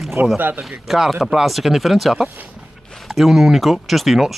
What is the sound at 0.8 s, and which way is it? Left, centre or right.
Speech, centre.